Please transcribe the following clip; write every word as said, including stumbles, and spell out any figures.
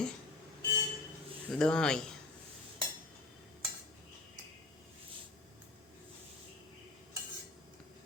દહીં.